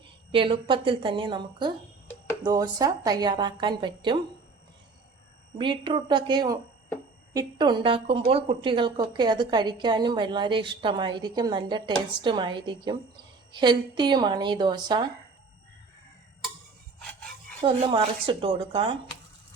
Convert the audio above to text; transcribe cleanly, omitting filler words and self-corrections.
എളുപ്പത്തിൽ തന്നെ നമുക്ക് ദോശ തയ്യാറാക്കാൻ പറ്റും. ബീട്രൂട്ടൊക്കെ ഇട്ടുണ്ടാക്കുമ്പോൾ കുട്ടികൾക്കൊക്കെ അത് കഴിക്കാനും വളരെ ഇഷ്ടമായിരിക്കും, നല്ല ടേസ്റ്റുമായിരിക്കും, ഹെൽത്തിയുമാണ് ഈ ദോശ. ഇതൊന്ന് മറിച്ചിട്ട് കൊടുക്കാം.